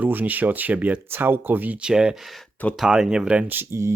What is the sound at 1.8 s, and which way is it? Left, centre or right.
Speech, centre.